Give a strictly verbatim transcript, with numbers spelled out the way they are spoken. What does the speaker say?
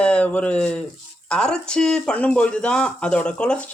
ஒரு அரைச்சி பண்ணும்பொழுது தான் அதோட கொலஸ்ட்ரால்.